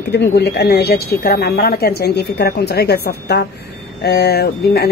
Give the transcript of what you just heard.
نكذب نقول لك أنا جات فكرة، ما عمرها ما كانت عندي فكرة، كنت غير جالسة في الدار. بما.